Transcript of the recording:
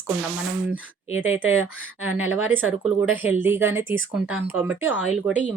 మనం ఏదైతే నెలవారీ సరుకులు కూడా హెల్తీగానే తీసుకుంటాం కాబట్టి ఆయిల్ కూడా ఈ.